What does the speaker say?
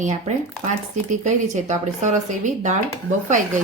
અહીં આપણે 5 સીટી કરી છે તો આપણે સરસ એવી દાળ બફાઈ ગઈ.